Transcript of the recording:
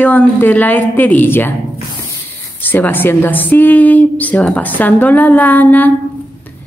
De la esterilla. Se va haciendo así, se va pasando la lana.